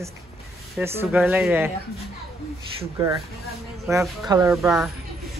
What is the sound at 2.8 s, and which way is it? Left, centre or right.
Speech, centre.